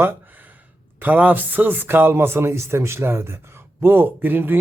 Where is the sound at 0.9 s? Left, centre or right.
Right.